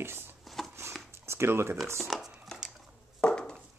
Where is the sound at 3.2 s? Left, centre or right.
Centre.